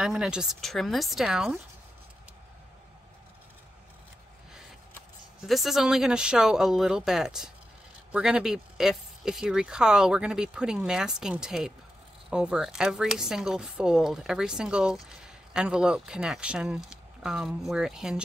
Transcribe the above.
I'm going to just trim this down. This is only going to show a little bit. We're going to be, if you recall, we're going to be putting masking tape over every single fold, every single envelope connection where it hinges.